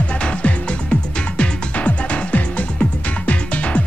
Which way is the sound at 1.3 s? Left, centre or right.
Left.